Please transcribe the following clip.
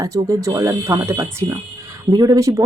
আর চোখের জল আমি থামাতে পারছি না। ভিডিওটা বেশি।